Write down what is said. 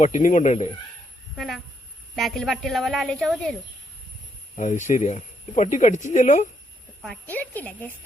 പട്ടിനെയും കൊണ്ടേ? വേണ്ട, ബാക്കിൽ പട്ടിയുള്ള പോലെ ആലോചിച്ചാൽ മതിയല്ലോ. അത് ശരിയാ. ഈ പട്ടി കടിച്ചില്ലല്ലോ. പട്ടി കടിച്ചില്ല, ജസ്റ്റ്.